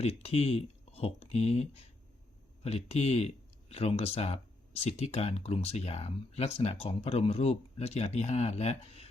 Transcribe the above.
ลิตที่ 6 นี้ ผลิตที่โรงกษาปสิทธิการกรุงสยาม ลักษณะของพระบรมรูปรัชกาลที่ 5 และ